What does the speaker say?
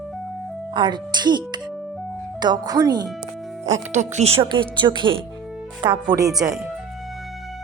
আর ঠিক তখনই একটা কৃষকের চোখে তা পড়ে যায়।